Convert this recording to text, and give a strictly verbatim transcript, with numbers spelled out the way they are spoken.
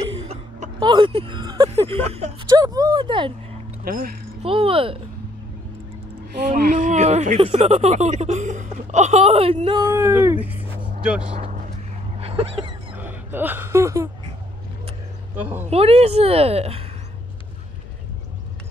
Oh no! Try to pull it, Dad. Huh? Pull it. Oh no! Oh no! Josh. Oh. What is it?